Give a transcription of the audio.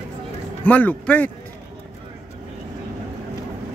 Malupit.